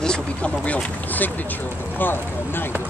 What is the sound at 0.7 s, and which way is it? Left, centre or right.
Speech, left.